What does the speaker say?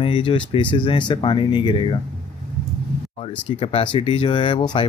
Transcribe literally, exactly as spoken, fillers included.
ये जो स्पेसेस हैं इससे पानी नहीं गिरेगा। और इसकी कैपेसिटी जो है वो फाइव।